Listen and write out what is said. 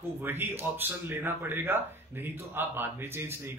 वही ऑप्शन लेना पड़ेगा, नहीं तो आप बाद में चेंज नहीं।